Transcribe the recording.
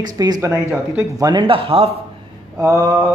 Space बनाई जाती है। तो एक 1.5।